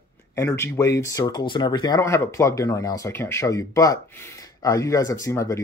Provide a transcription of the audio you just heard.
Energy waves, circles, and everything. I don't have it plugged in right now, so I can't show you, but you guys have seen my video.